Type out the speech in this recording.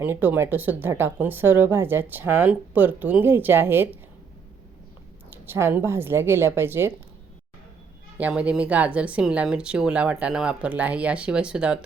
आणि टोमॅटोसुद्धा टाकून सर्व भाज्या छान परतून घ्यायच्या आहेत. छान भाजल्या गेल्या पाहिजेत. यामध्ये मी गाजर, सिमला मिरची, ओला वाटाणा वापरला आहे. याशिवाय सुद्धा.